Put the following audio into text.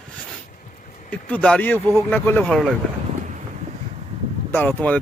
একটু দাঁড়িয়ে উপভোগ না করলে ভালো লাগবে না। দাঁড়াও তোমাদের।